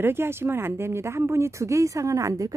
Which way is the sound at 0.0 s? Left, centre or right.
Right.